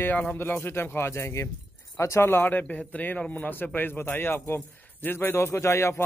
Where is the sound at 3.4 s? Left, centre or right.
Left.